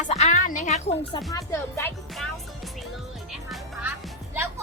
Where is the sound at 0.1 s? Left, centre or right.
Left.